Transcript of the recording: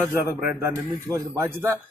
దాన్ని నిర్మించుకోవాల్సిన బాధ్యత.